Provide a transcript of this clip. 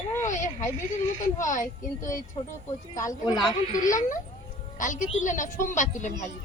ও এই হাইব্রিডের মতন হয়, কিন্তু এই ছোট কচু কালকে তখন তুললাম না, কালকে তুললে না, সোমবার তুলে ভাজি।